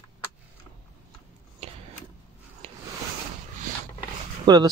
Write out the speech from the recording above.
Burada.